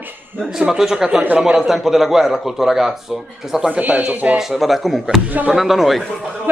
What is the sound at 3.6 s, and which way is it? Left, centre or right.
Speech, right.